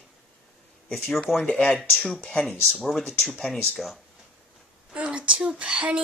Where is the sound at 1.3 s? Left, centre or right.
Left.